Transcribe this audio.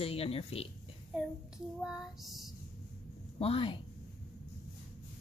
Sitting on your feet? Okiwas. Why?